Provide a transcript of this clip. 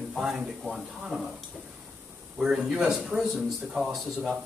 Confined at Guantanamo, where in U.S. prisons the cost is about